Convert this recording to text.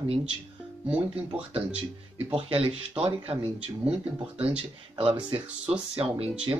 Muito importante. E porque ela é historicamente muito importante, ela vai ser socialmente e